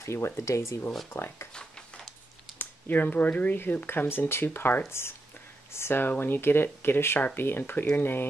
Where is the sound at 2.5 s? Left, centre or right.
Left.